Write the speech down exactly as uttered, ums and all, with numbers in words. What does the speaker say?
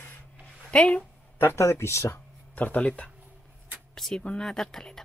Pero... Tarta de pizza. Tartaleta. Sí, una tartaleta.